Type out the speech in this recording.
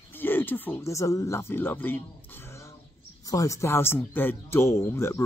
Beautiful. There's a lovely, lovely 5,000 bed dorm that we're